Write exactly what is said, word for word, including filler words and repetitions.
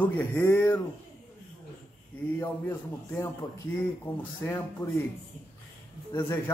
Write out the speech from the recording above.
Guerreiro e ao mesmo tempo aqui, como sempre, desejar.